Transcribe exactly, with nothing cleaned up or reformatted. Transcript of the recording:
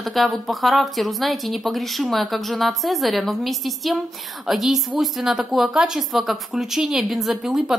Такая вот по характеру, знаете, непогрешимая, как жена Цезаря, но вместе с тем ей свойственно такое качество, как включение бензопилы по